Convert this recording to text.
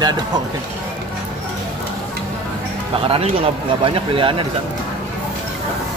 Dong. Makanannya juga nggak banyak pilihannya di sana.